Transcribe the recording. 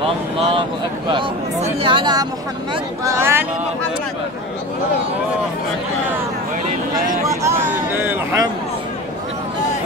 الله أكبر. صل على محمد وآل محمد. ولله الحمد.